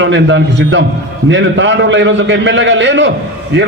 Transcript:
నేను దానికి సిద్ధం. నేను తాండూరులో ఈరోజు ఒక ఎమ్మెల్యేగా లేను. ఈ